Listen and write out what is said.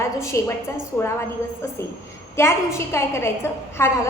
जो शेवटचा 16वा दिवस असेल त्या दिवशी काय करायचं, हा धागा.